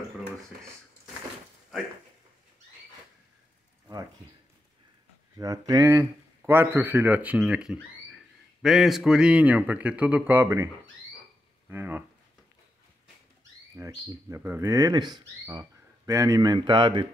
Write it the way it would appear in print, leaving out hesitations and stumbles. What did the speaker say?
Para vocês. Ai. Ó, aqui. Já tem quatro filhotinhos aqui. Bem escurinho, porque tudo cobre. É, ó. Aqui, dá pra ver eles? Ó, bem alimentado.